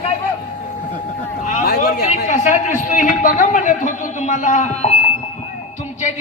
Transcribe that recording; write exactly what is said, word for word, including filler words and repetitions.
अहो, मी कसा दिसतोय हे बघा म्हणत होतो तुम्हाला. तुमच्या.